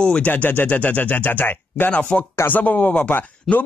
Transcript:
Gyagyagyagyagyagyagya, Ghanafoɔ kasa papapapa na.